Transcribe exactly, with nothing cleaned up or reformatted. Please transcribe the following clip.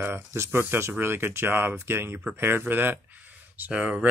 Uh, this book does a really good job of getting you prepared for that. So.